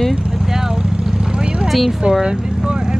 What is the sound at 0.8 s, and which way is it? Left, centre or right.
Vehicle, right.